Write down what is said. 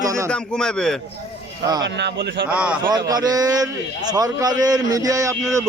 দাম কমাবে। হ্যাঁ। সরকারের মিডিয়ায় আপনারা।